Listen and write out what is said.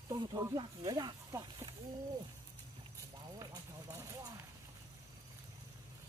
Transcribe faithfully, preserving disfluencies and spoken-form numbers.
Tôi thôi chứ nhớ ra. Ô. Đau quá, đau đau quá.